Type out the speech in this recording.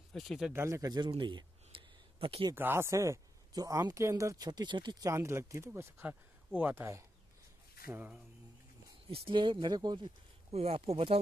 Pesticide डालने का जरूर नहीं है। बाकी ये घास है जो आम के अंदर छोटी छोटी चांद लगती है तो बस वो आता है। इसलिए मेरे को कोई आपको बताऊं।